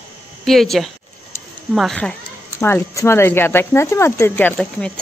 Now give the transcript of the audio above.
Биё иҷа. Махай. Мали, тма дад гардак нати, ма дад гардак мет.